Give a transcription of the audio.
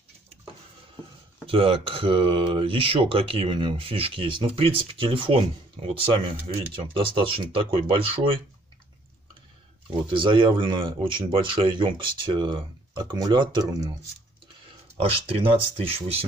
Так, еще какие у него фишки есть. Ну, в принципе, телефон, вот сами видите, он достаточно такой большой. Вот, и заявлена очень большая емкость аккумулятора у него. Аж 13 800.